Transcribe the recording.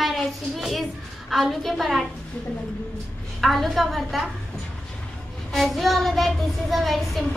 My recipe is aloo ke paratha, aloo ka bharta. As you all know that this is a very simple.